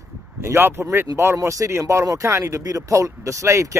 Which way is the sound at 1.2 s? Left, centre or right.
Right.